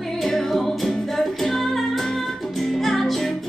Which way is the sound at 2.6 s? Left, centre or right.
Centre.